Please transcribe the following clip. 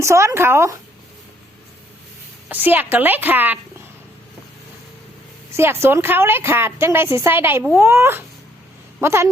โซนเขา เสียกก็เลยขาด เสียกสวนเขาเลยขาด จังได๋สิใส่ได้บุ บ่ทัน